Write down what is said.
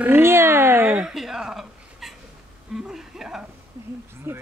Nie!